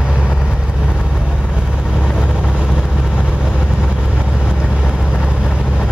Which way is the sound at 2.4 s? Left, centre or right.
Centre.